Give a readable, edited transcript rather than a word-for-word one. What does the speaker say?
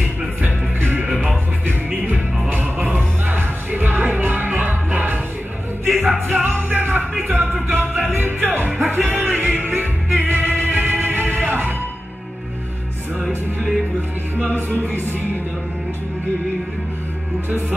Fette Kühe raus aus dem Nil. Dieser Traum, der macht mich toll, komm, Alito, erkläre ihn mir. Seit ich lebe, möchte ich mal so wie Sie da unten gehen und.